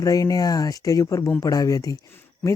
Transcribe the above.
રહીને આ સ્ટેજ ઉપર બૂમ પડાવી હતી.